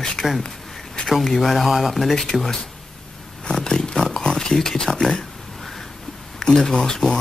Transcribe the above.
Strength. The stronger you were, the higher up in the list you was. I beat like quite a few kids up there. Never asked why.